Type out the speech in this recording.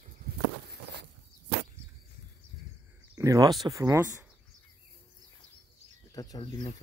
Miroasă frumos. Uitați albinuță.